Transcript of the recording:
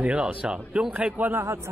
你很好笑，不用开关啊，它。